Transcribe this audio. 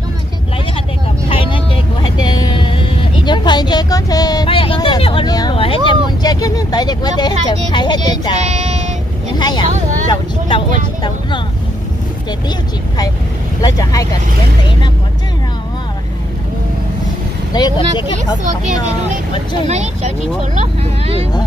Lấy hai tay cầm thay nó chơi của hai tay. Giờ phải chơi con chơi. Bây giờ ít cái này luôn rồi hết chơi muốn chơi cái nó tại chơi của chơi chơi thay hết chơi chạy. Nhưng hai à, đầu chỉ tàu ôi chỉ tàu nó. Chơi tí chỉ thay lấy cho hai cái tiền để nó có chơi nó. Lấy cái cái khẩu nó có chơi. Nó sợ chỉ chỗ lo hả?